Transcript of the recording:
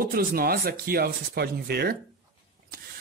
Outros nós aqui, ó, vocês podem ver.